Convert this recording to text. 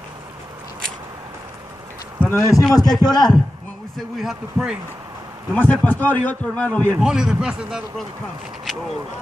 Cuando decimos que hay que orar, When we say we have to pray, nomás el pastor y otro hermano viene. Only the pastor and the other brother comes.